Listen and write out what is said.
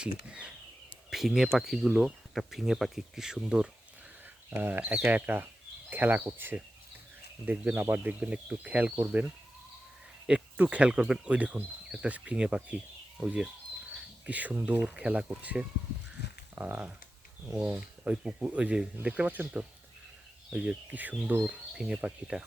ফিঙে পাখিগুলো, একটা ফিঙে পাখি কি সুন্দর একা একা খেলা করছে। দেখবেন, আবার দেখবেন, একটু খেয়াল করবেন, একটু খেয়াল করবেন। ওই দেখুন একটা ফিঙে পাখি, ওই যে কি সুন্দর খেলা করছে। ও ওই পুকুর, ওই যে দেখতে পাচ্ছেন তো, ওই যে কি সুন্দর ফিঙে পাখিটা।